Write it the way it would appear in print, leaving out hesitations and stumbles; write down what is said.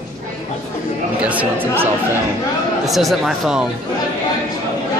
I guess he wants himself film. This isn't my phone.